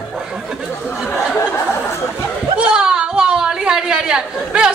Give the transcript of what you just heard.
哇哇哇！厉害厉害厉害！没有。